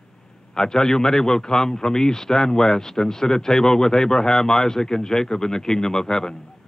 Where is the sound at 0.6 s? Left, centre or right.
Centre.